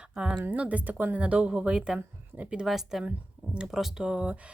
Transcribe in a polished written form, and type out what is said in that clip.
Ну, десь тако ненадовго вийти, підвести просто.